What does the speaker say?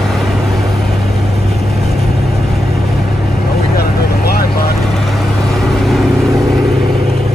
Oh, we got another wide body.